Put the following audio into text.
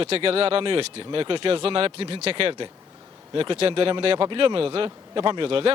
Göçek aranıyor işte. Melih Gökçek onlar hepsini çekerdi. Melih Gökçek'in döneminde yapabiliyor muydu? Yapamıyordular değil mi?